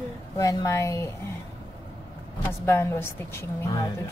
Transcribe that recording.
When my husband was teaching me how to